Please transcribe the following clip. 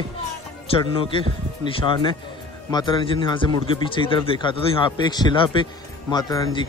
चरणों के निशान है। माता रानी जी ने यहाँ से मुड़ के पीछे की तरफ देखा था तो यहाँ पे एक शिला पे माता रानी जी।